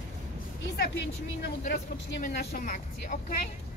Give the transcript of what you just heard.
I za 5 minut rozpoczniemy naszą akcję, ok?